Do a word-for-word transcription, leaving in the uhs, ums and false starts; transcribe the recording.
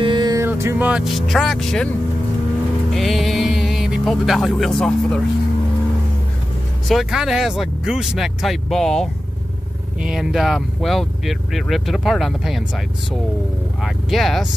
Little too much traction, and he pulled the dolly wheels off of the. So it kind of has like gooseneck type ball, and um, well, it, it ripped it apart on the pan side. So I guess.